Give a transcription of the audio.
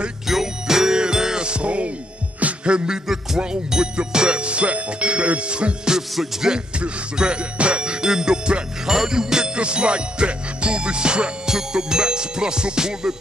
Take your dead ass home. Hand me the chrome with the fat sack and 2/5 of yak. Fat pack in the back. How you niggas like that? Fully strapped to the max plus a bullet.